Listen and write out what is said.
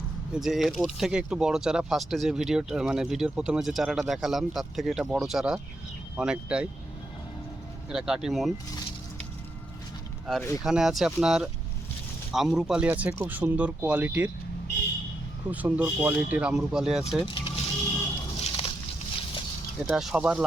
এই যে ওর থেকে একটু বড় চারা, ফার্স্টে যে ভিডিওটা মানে ভিডিওর প্রথমে যে চারাটা দেখালাম তার থেকে এটা বড় চারা অনেকটাই। এটা কাটিমন। আর এখানে আছে আপনার আমরুপালি আছে, খুব সুন্দর কোয়ালিটির, খুব সুন্দর কোয়ালিটির আমরুপালি আছে। এটা সবার।